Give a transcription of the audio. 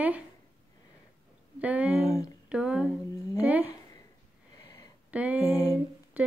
D, D, D, D.